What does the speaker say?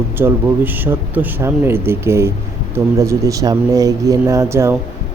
উজ্জ্বল ভবিষ্যৎ তো সামনের দিকেই। তোমরা যদি সামনে এগিয়ে না যাও।